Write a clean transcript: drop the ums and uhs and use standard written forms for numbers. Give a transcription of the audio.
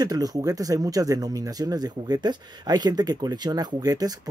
Entre los juguetes hay muchas denominaciones de juguetes. Hay gente que colecciona juguetes.